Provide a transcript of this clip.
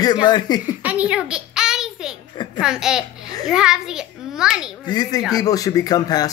Get money. And you don't get anything from it. You have to get money. Do you think people should become pastors?